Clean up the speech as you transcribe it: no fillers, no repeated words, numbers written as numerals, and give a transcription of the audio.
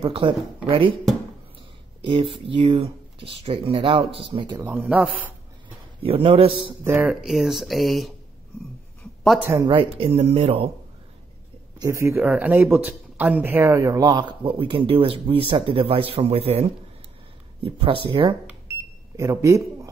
Clip ready. If you just straighten it out, just make it long enough, you'll notice there is a button right in the middle. If you are unable to unpair your lock, what we can do is reset the device from within. You press it here, it'll beep.